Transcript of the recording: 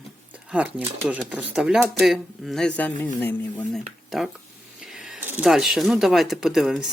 Гарні теж проставляти, незамінимі вони. Так. Далі, ну давайте подивимося.